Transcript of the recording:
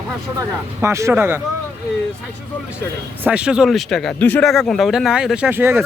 500 টাকা। 500 টাকা। 440 টাকা। 440 টাকা। 200 টাকা কোনটা? ওটা নাই, ওটা শেষ হয়ে গেছে।